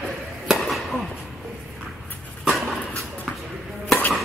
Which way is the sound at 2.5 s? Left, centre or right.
Centre.